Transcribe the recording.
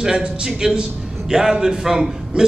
And chickens gathered from